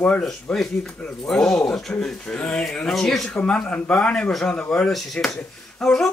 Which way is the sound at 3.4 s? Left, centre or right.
Centre.